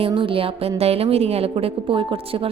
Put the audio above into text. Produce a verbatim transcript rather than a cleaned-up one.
ഒന്നുമില്ല. അപ്പോൾ എന്തായാലും ഇരിങ്ങാലക്കുടയൊക്കെ പോയി കുറച്ച്.